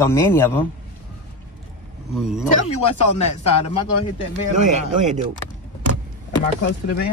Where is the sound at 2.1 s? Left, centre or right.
Centre.